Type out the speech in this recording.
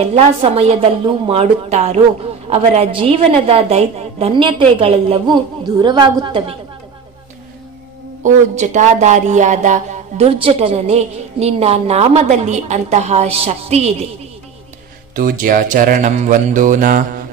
ಎಲ್ಲ ಸಮಯದಲ್ಲೂ ಮಾಡುತ್ತಾರೋ ಅವರ ಜೀವನದ ಧನ್ಯತೆಗಳೆಲ್ಲವೂ ದೂರವಾಗುತ್ತವೆ. ಓ ಜಟಾಧಾರಿಯಾದ ದುರ್ಜಟನನೇ, ನಿನ್ನ ನಾಮದಲ್ಲಿ ಅಂತಹ ಶಕ್ತಿಯಿದೆ. ತುಜ್ಯ ಚರಣಂ ವಂದೋನ.